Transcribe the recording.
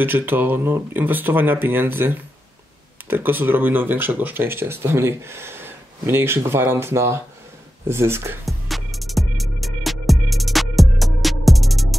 Czy to inwestowania pieniędzy, tylko z odrobiną większego szczęścia. Jest to mniejszy gwarant na zysk.